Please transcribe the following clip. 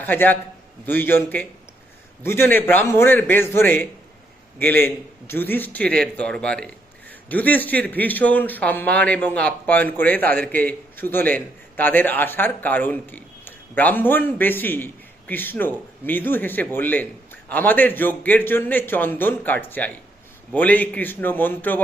দেখা যাক দুইজনকে। দুজনে ব্রাহ্মণের বেশ ধরে গেলেন যুধিষ্ঠিরের দরবারে। যুধিষ্ঠির ভীষণ সম্মান এবং আপ্যায়ন করে তাদেরকে শুধলেন তাদের আসার কারণ কি। ব্রাহ্মণ বেশি কৃষ্ণ মৃদু হেসে বললেন, আমাদের যজ্ঞের জন্যে চন্দন কাঠ চাই। বলেই কৃষ্ণ মন্ত্র।